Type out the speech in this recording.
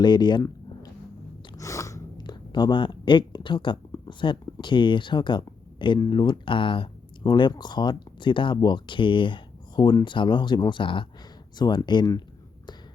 เรเดียน ต่อมา x เท่ากับ z k เท่ากับ n root r วงเล็บ cos ซีตาบวก k คูณ360องศา ส่วน n.